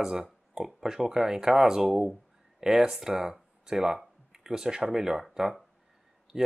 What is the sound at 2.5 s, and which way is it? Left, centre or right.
Speech, centre.